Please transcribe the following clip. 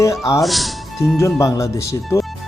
আর 3 জন বাংলাদেশি। তো।